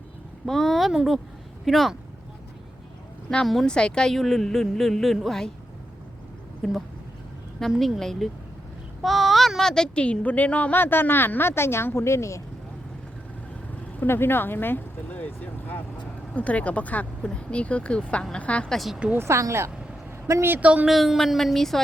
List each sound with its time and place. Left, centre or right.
0.4 s a woman's voice: centre
3.4 s a woman's voice: centre
3.7 s a woman's voice: centre
6.6 s a woman's voice: centre
9.0 s a sound: centre
9.6 s speech: centre; by 10.8 s left
10.8 s a woman's voice: left
14.1 s a woman's voice: left
15.1 s speech: left
19.1 s speech: right
20.6 s speech: right
20.8 s a woman's voice: centre